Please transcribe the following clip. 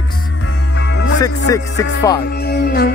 6665.